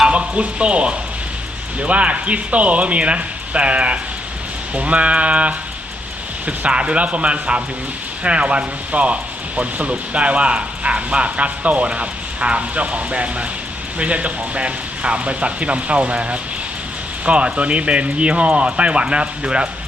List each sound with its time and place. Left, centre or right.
0.0 s speech: right